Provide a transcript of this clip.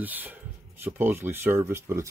Supposedly serviced, but it's